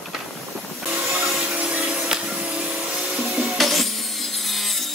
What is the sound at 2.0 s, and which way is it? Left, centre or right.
Music, centre.